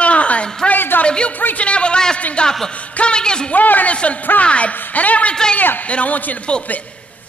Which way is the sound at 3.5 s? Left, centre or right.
Left.